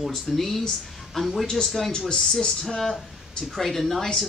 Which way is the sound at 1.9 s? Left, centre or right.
Centre.